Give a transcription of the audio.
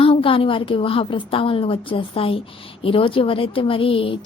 వివాహం కాని వారికి వివాహ ప్రస్తావనలు వచ్చేస్తాయి. ఈరోజు ఎవరైతే మరి